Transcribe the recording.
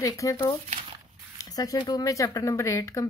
देखें तो सेक्शन 2 में चैप्टर नंबर 8।